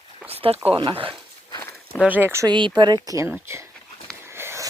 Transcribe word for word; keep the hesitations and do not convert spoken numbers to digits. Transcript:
В стаканах. Навіть якщо її перекинуть.